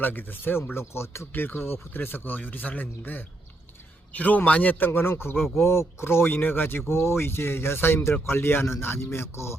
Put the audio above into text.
하게 됐어요. 물론 그 투길 그 호텔에서 그 요리사를 했는데 주로 많이 했던 거는 그거고, 그로 인해 가지고 이제 여사님들 관리하는 아니면 그